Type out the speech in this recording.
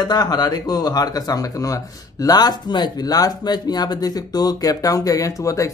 था, हरारे को हार का सामना करना। लास्ट मैच भी यहाँ पे देख सकते हो केपटाउन के अगेंस्ट हुआ था।